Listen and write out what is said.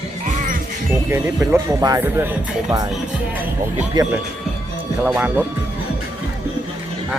โอเคนี่เป็นรถ mobile เพื่อนๆเนี่ย mobile ของกินเพียบเลย คาราวานรถ